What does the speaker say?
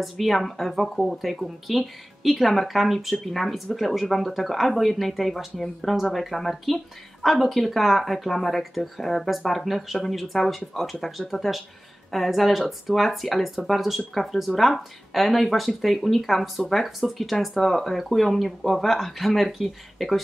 Zwijam wokół tej gumki i klamerkami przypinam i zwykle używam do tego albo jednej tej właśnie brązowej klamerki, albo kilka klamerek tych bezbarwnych, żeby nie rzucały się w oczy, także to też zależy od sytuacji, ale jest to bardzo szybka fryzura. No i właśnie tutaj unikam wsówek. Wsówki często kują mnie w głowę, a klamerki jakoś